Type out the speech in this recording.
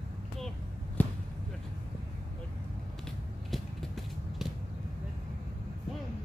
4.